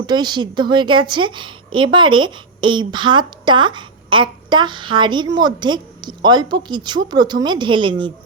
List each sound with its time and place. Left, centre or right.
0.0 s a woman's voice: centre